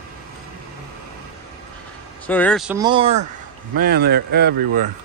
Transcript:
So here's some more. Man, they're everywhere.